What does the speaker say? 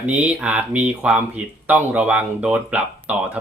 นี้อาจมีความผิดต้องระวังโดนปรับต่อทะ